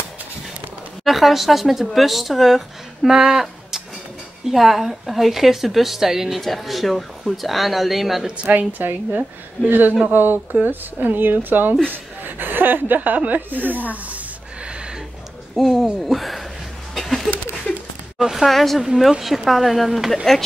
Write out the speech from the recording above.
Dan gaan we straks met de bus terug. Maar ja, hij geeft de bustijden niet echt zo goed aan. Alleen maar de treintijden. Dus dat is nogal kut en irritant. Dames. Ja. Oeh. We gaan eens even een milkshake halen en dan de Action.